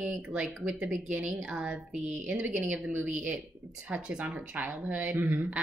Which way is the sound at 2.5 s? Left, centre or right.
Right.